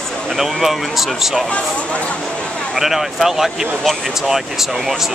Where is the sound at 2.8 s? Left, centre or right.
Centre.